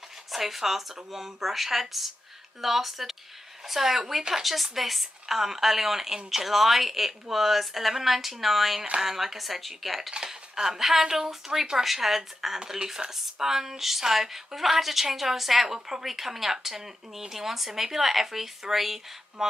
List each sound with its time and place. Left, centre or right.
0.3 s a woman's voice: centre
10.1 s a woman's voice: right